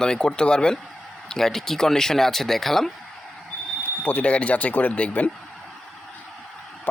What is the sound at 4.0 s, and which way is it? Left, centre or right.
Speech, left.